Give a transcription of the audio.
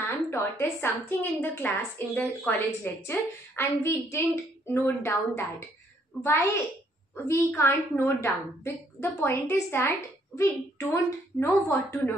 Ma'am taught us something in the class, in the college lecture, and we didn't note down that. Why we can't note down? The point is that we don't know what to note.